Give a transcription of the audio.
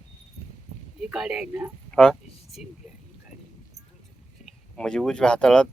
इकडे आहे ना. हा. शिंदे इकडे. म्हणजे उजव्या हाताला.